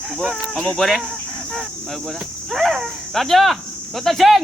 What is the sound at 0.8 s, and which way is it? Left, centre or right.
Speech, centre.